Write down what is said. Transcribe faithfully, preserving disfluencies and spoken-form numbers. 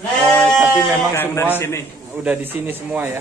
Oh, tapi memang semua Bukan dari sini. Udah di sini semua ya.